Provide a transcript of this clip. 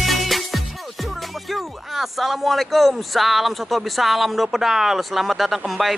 Bosku, assalamualaikum, salam satu hobi, salam dua pedal. Selamat datang kembali.